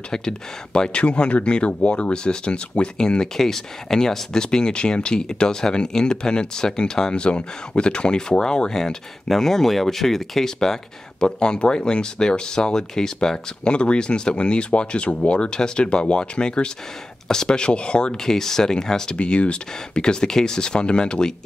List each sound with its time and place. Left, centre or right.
0.1 s speech: centre
18.1 s speech: centre
19.1 s speech: left